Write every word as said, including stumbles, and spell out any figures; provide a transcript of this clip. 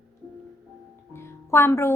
ความรู้